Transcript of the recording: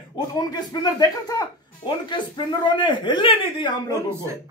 उनके स्पिनर देखा था, उनके स्पिनरों ने हिलने नहीं दिया हम लोगों को।